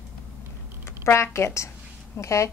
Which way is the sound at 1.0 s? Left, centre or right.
Left.